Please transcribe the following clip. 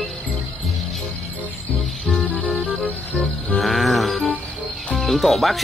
À, chứng tỏ bác.